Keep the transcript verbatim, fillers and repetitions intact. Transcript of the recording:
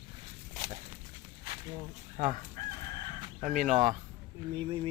อ้าวไม่มีหนอ ไม่มีไม่มี